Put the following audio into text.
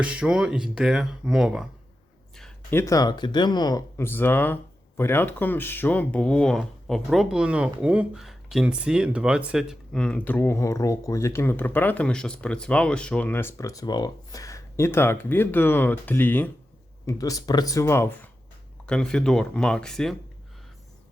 Що йде мова? І так, йдемо за порядком, що було оброблено у кінці 2022 року, якими препаратами, що спрацювало, що не спрацювало. І так, від тлі спрацював Конфідор Максі.